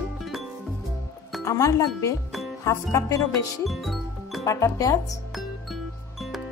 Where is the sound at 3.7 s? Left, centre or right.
Centre.